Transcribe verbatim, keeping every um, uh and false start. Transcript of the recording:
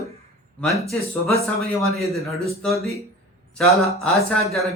మంచి శుభ సమయం అనేది నడుస్తోంది. చాలా ఆశాజనక.